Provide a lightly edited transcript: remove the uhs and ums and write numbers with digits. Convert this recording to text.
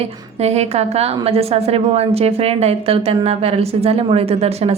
हे काका माझ्या सासरेबुवांचे फ्रेंड आहेत, तर त्यांना पॅरालिसिस झाल्यामुळे ते दर्शनासाठी.